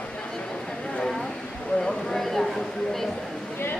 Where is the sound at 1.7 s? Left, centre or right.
Centre.